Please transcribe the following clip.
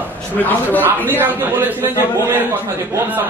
সুনির্দিষ্টভাবে। আপনি কালকে বলেছিলেন যে বোমের কথা, যে বোম।